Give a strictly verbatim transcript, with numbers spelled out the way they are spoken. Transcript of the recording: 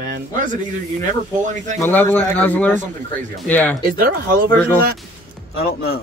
Man. Why is it either you never pull anything? Malevolent Nuzzler. Something crazy on Yeah. Is there a hollow version of that? I don't know.